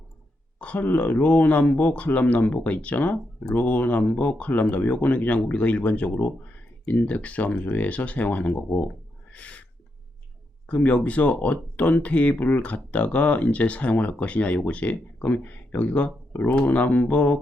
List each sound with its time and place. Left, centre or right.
0.6 s speech: left
9.3 s owl: centre
10.7 s speech: left